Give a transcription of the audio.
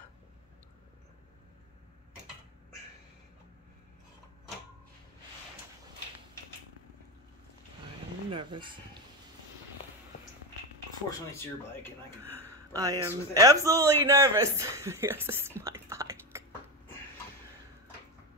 I'm nervous. Unfortunately, it's your bike, and I can. I am absolutely nervous because it's my bike.